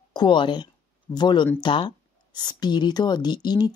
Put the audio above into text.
Cuore, volontà, spirito di iniziativa.